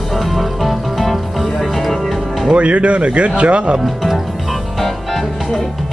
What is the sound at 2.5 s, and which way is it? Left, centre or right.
Speech, right.